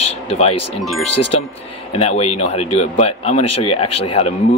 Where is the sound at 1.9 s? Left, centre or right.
Left.